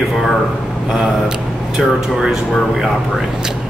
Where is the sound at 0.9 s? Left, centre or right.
Centre.